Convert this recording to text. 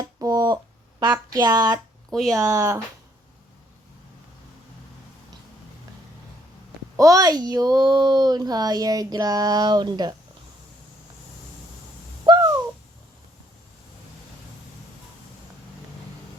Po, pakyat, kuya. Oy, yun, higher ground. Wow!